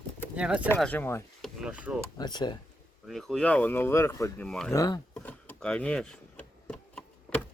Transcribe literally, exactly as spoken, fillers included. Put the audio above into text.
Ні, на це нажимай. На що? На це. Ніхуя, воно вверх піднімає. Да? Конечно.